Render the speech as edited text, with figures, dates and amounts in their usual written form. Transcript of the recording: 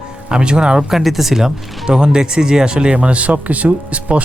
আমি যখন আরব কান্ট্রিতে ছিলাম তখন দেখছি যে আসলে মানে সব কিছু স্পষ্ট।